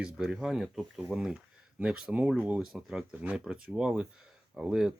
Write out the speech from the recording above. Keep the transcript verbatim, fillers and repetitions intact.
Зберігання, тобто вони не встановлювались на трактор, не працювали, але